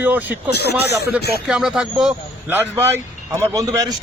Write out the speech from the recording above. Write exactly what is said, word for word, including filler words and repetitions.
শিক্ষক সমাজ, আপনাদের পক্ষে আমরা থাকবো। লার্জ ভাই, আমার বন্ধু ব্যারিস্টার।